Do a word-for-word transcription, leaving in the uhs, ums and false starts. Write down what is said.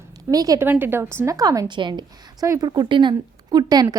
మీకు ఎటువంటి డౌట్స్ ఉన్నా కామెంట్ చేయండి. సో ఇప్పుడు కుట్టిన కుట్టాను.